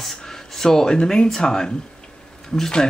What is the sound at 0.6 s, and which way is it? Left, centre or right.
Speech, centre.